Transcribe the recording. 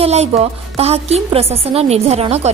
ଚଲାଇବ, ତାହା କିମ୍ ପ୍ରଶାସନ ନିର୍ଦ୍ଧାରଣ।